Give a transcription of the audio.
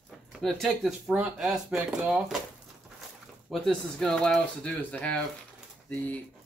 I'm going to take this front aspect off. What this is going to allow us to do is to have the